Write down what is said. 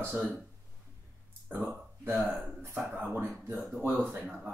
So the fact that I wanted the oil thing, like